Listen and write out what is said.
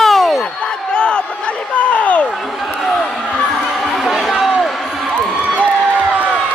Tangkap, Petalibo.